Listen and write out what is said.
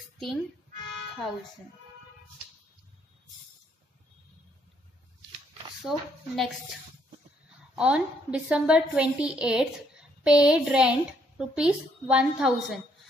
16,000. So next, on December 28th, paid rent rupees 1,000.